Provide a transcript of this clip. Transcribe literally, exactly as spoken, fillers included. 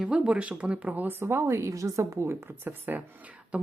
Вибори, щоб вони проголосували і вже забули про це все. Тому